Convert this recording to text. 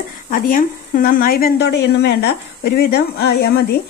അധികം നന്നായി വെന്തുടയൊന്നും വേണ്ട, ഒരുവിധം ആയാൽ മതി.